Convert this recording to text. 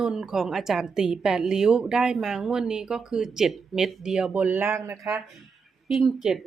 นของอาจารย์ตีแปดริ้วได้มางวดนี้ก็คือ 7 เม็ดเดียวบนล่างนะคะ วิ่ง 7